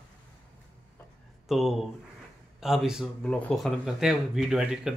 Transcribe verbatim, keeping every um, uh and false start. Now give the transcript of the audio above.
तो अब इस ब्लॉग को ख़त्म करते हैं, वीडियो एडिट करते।